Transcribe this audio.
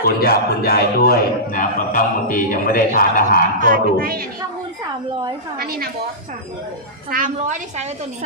คุณย่าคุณยายด้วยนะบางครั้งบางทียังไม่ได้ทานอาหารก็ดู ทำบุญ300ค่ะ อันนี้นะบอ ค่ะ 300ได้ใช้ตัวนี้